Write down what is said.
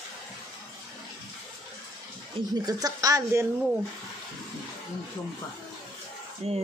Inhnik a chak an den mu. Inthum ka.